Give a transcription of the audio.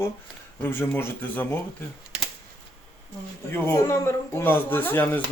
Ви вже можете замовити. Його За номером у нас десь, я не знаю.